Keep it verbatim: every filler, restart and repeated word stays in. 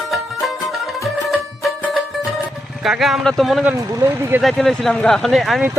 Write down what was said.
কাকা, আমরা তো মনে করেন ভুলের দিকে যাইতে লইছিলাম গা, মানে আমি তো।